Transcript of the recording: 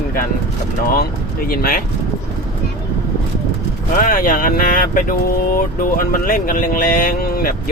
กันกับน้องได้ยินไหม อย่างอันนาไปดูดูอันมันเล่นกันแรงๆแบบ